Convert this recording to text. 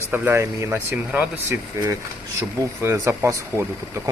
Вставляємо її на 7 градусів, щоб був запас ходу. Тобто.